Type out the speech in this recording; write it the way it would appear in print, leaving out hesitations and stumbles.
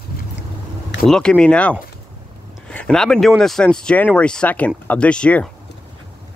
Look at me now. And I've been doing this since January 2nd of this year.